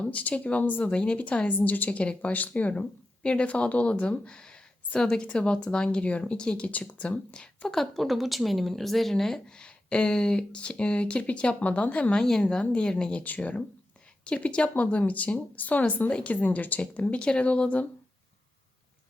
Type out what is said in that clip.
Çiçek yuvamızda da yine bir tane zincir çekerek başlıyorum. Bir defa doladım. Sıradaki tığ battıdan giriyorum. 2 2 çıktım. Fakat burada bu çimenimin üzerine kirpik yapmadan hemen yeniden diğerine geçiyorum. Kirpik yapmadığım için sonrasında 2 zincir çektim. Bir kere doladım.